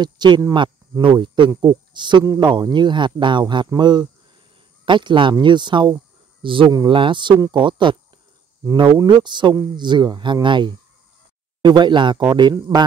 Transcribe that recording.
Trên mặt nổi từng cục sưng đỏ như hạt đào hạt mơ. Cách làm như sau: dùng lá sung có tật nấu nước sông rửa hàng ngày. Như vậy là có đến 3.